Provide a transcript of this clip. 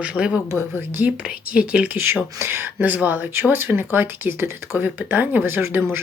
Важливих бойових дій, про які я тільки що назвала. Якщо у вас виникають якісь додаткові питання, ви завжди можете.